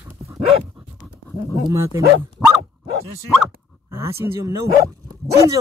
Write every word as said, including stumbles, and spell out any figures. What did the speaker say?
Hoe maak hy nou? Jessie. Ah, sien jy hom nou? Sien jy?